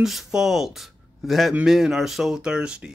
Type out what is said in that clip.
Fault that men are so thirsty.